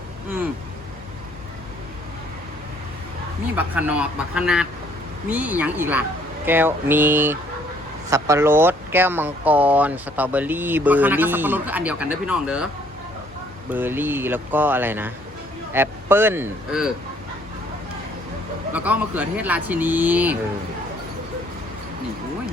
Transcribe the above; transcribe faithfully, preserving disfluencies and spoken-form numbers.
อืม มีบักขนอก บักขนาด มีอีหยังอีกล่ะ แก้วมีสับปะรด แก้วมังกร สตรอเบอรี่ เบอร์ บักขนาดกับรี่ สับปะรดคืออันเดียวกันเด้อพี่น้องเด้อ เบอร์รี่ แล้วก็อะไรนะ แอปเปิ้ล เออ แล้วก็มะเขือเทศราชินี เออ นี่อุ้ย